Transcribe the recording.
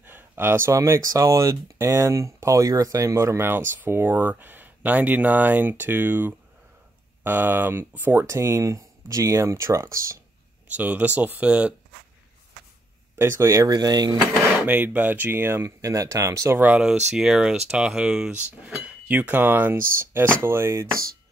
So I make solid and polyurethane motor mounts for 99 to 14 GM trucks. So this will fit basically everything made by GM in that time. Silverados, Sierras, Tahoes, Yukons, Escalades.